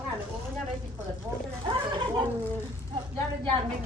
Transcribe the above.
โอ้ยยังได้สิเปิดวงใช่ไหมเปิดวง ย่านย่านไม่